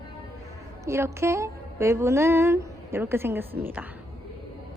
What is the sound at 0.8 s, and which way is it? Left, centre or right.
A woman's voice, centre.